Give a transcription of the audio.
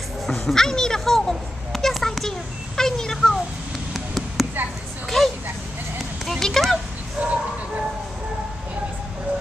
I need a home. Yes, I do. I need a home. Exactly. So Okay. Exactly. And There you go.